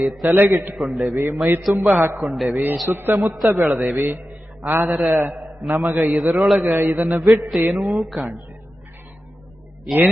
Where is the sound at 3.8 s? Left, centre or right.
Right.